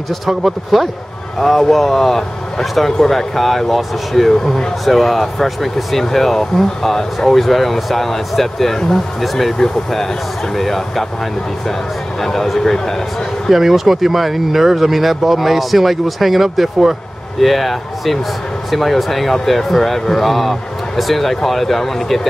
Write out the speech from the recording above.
Just talk about the play. Our starting quarterback Kai lost a shoe, so freshman Kasim Hill is always ready on the sideline, stepped in and just made a beautiful pass to me. Got behind the defense, and it was a great pass. Yeah, I mean, what's going through your mind? Any nerves? I mean, that ball may seem like it was hanging up there for. Yeah, seemed like it was hanging up there forever. As soon as I caught it, though, I wanted to get